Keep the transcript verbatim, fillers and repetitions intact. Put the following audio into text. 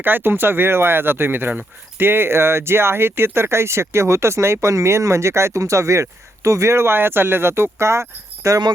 काय तुमचा वेळ वाया जातोय मित्रांनो. ते जे आहे ते तर काही शक्य होतच नाही, पण मेन म्हणजे काय तुमचा वेळ, तो वेळ वाया चालला जातो का तर मग.